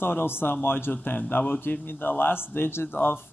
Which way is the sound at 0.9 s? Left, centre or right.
Left.